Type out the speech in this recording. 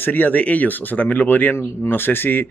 Sería de ellos. O sea, también lo podrían, no sé si.